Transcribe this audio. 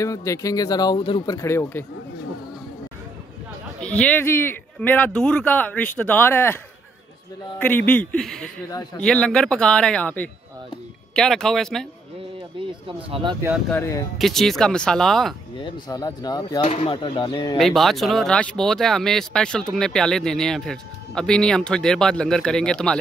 देखेंगे ज़रा उधर ऊपर खड़े होके। ये जी मेरा दूर का रिश्तेदार है, करीबी, ये लंगर पका रहा है यहाँ पे। क्या रखा हुआ है इसमें? ये अभी इसका मसाला तैयार कर रहे हैं। किस चीज़ का मसाला? ये मसाला जनाब प्याज टमाटर डाले हैं। भाई बात सुनो, रश बहुत है, हमें स्पेशल तुमने प्याले देने हैं। फिर अभी नहीं, हम थोड़ी देर बाद लंगर करेंगे तुम्हारे।